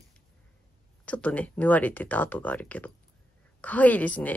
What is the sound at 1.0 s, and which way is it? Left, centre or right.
A woman's voice, centre.